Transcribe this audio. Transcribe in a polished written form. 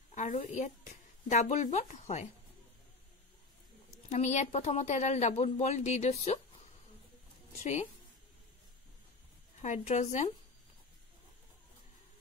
আৰু ইয়াত double bond হয়। আমি ইয়াত প্ৰথমতে এডাল ডাবল বণ্ড দি দিছো, 3 হাইড্ৰজেন।